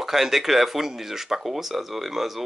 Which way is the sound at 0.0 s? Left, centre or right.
Centre.